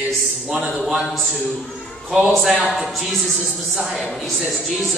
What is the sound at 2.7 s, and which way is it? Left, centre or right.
A woman's voice, centre.